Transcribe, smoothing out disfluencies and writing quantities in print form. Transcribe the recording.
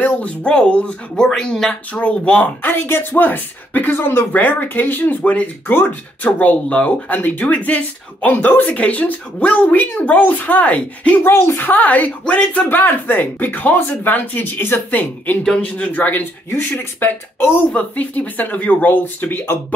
Will's rolls were a natural one. And it gets worse, because on the rare occasions when it's good to roll low, and they do exist, on those occasions, Wil Wheaton rolls high. He rolls high when it's a bad thing. Because advantage is a thing in Dungeons & Dragons, you should expect over 50% of your rolls to be above